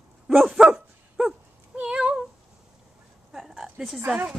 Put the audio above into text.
Ruff, ruff, ruff. Meow. This is the.